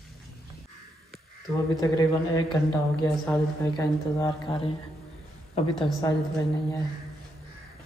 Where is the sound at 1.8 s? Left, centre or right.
Centre.